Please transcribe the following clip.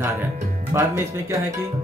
आ रहा है। बाद में इसमें क्या है कि।